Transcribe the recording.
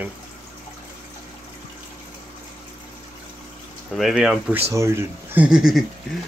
Or maybe I'm Poseidon.